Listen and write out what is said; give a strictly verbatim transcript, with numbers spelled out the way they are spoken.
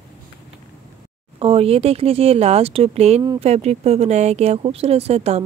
और ये देख लीजिए, last plane fabric पर बनाया गया खूबसूरत सा दामन।